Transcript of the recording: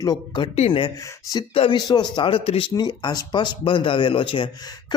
ઘટીને 2737ની આસપાસ બંધ આવેલો છે.